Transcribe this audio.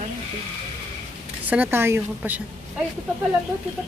Saan na tayo? Pa siya? Ay, ito pa pala. Ito pa.